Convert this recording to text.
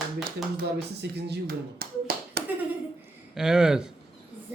15 Temmuz darbesinin 8. yıl dönümü. Evet.